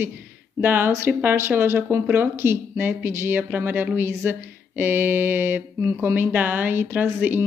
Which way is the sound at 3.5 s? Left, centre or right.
Right.